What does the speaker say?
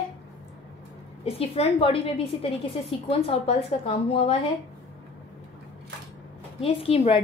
इसकी front body पे भी इसी तरीके से सीक्वेंस और पर्ल्स का काम हुआ हुआ है। ये इसकी एम्ब्रॉयडरी।